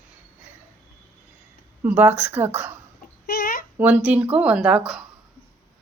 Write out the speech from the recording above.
ಬಾಕ್ಸ್ಗೆ ಹಾಕು. ಒಂದು ತಿನ್ಕೊ, ಒಂದು ಹಾಕು.